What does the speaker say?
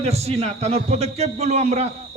দেখছি না, তার পদক্ষেপগুলো আমরা।